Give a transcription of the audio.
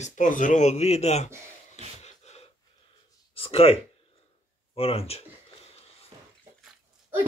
Sponzor ovog videa Sky Orange.